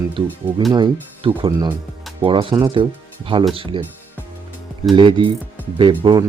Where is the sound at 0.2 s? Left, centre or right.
Right.